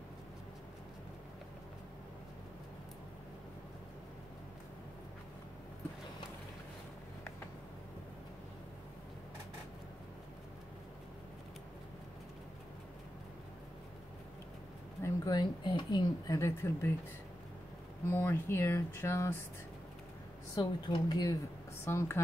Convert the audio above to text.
I'm going in a little bit more here just so it will give some kind.